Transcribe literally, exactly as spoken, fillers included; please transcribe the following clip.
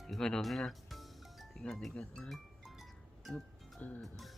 ถือขนมนี่นะ ถือกันถือกันนะ อึ๊บเออ